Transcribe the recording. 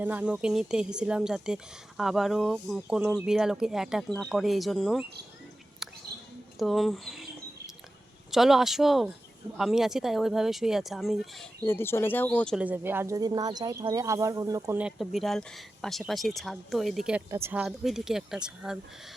না। আমি ওকে নিতে এসেছিলাম যাতে আবারও কোনো বিড়াল ওকে অ্যাটাক না করে, এই জন্য। তো চলো আসো, আমি আছি তাই ওইভাবে শুয়ে আছে। আমি যদি চলে যাও ও চলে যাবে, আর যদি না যায় তাহলে আবার অন্য কোনো একটা বিড়াল, পাশাপাশি ছাদ তো, এদিকে একটা ছাদ ওইদিকে একটা ছাদ।